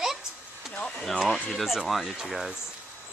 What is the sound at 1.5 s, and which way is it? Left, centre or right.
Speech, centre.